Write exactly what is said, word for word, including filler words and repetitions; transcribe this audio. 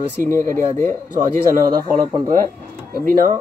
சீனே கிடையாது. ஸோ அஜய் அண்ணாவை தான் ஃபாலோ பண்ணுறேன். எப்படின்னா.